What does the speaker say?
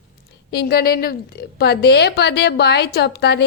ఇంకా నేను పదే పదే బాయ్ చెప్తానే.